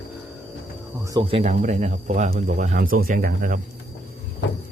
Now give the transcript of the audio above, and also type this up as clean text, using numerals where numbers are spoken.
ส่งเสียงดังไม่ได้นะครับ เพราะว่าเพิ่นบอกว่าห้ามส่งเสียงดังนะครับ